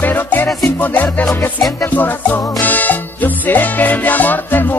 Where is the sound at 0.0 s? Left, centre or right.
Left.